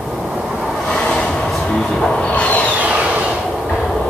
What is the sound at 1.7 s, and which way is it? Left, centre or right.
Speech, centre.